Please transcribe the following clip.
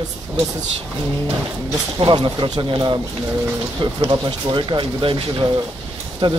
Jest dosyć poważne wkroczenie na prywatność człowieka i wydaje mi się, że wtedy